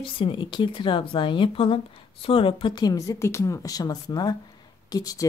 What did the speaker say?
Hepsini ikili trabzan yapalım. Sonra patiğimizi dikim aşamasına geçeceğiz.